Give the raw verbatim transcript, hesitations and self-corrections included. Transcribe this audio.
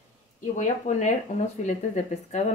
Y voy a poner unos filetes de pescado.